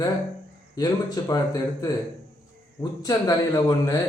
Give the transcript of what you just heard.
எலுமிச்சை பழத்தை எடுத்து உச்சந்தலையில் ஒன்று,